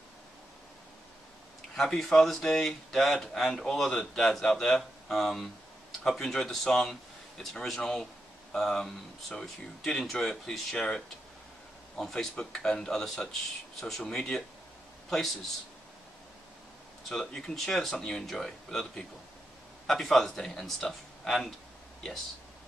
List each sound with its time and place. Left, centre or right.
1.8 s speech: centre
12.0 s speech: centre
17.1 s speech: centre